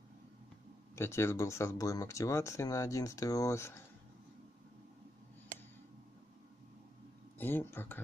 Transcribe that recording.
5S был со сбоем активации на 11 ОС. И пока.